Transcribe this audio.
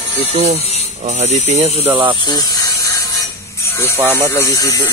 Itu HDP-nya sudah laku. Terus Pak Ahmad lagi sibuk.